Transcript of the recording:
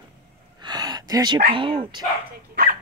There's your boat.